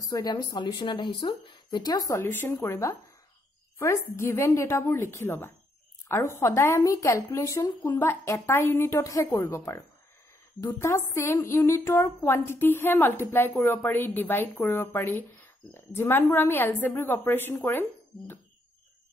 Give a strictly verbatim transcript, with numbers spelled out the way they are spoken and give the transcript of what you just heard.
চ' এতিয়া আমি চলিউশ্যনত আহিছোঁ। যেতিয়াও চলিউশ্যন কৰিবা, ফাৰ্ষ্ট গিভেন ডেটাবোৰ লিখি ল'বা। আৰু সদায় আমি কেলকুলেশ্যন কোনোবা এটা ইউনিটতহে কৰিব পাৰোঁ। দুটা ছেইম ইউনিটৰ কোৱান্টিটিহে মাল্টিপ্লাই কৰিব পাৰি, ডিভাইড কৰিব পাৰি। যিমানবোৰ আমি এলজেব্ৰিক অপাৰেশ্যন কৰিম।